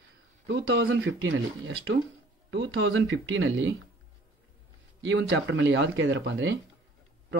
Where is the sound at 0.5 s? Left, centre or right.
Right.